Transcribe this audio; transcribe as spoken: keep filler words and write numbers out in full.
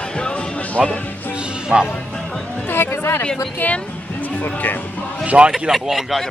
Mother? Mom. What the heck is that? A flip cam? Flip cam. John keeps on blowing guys.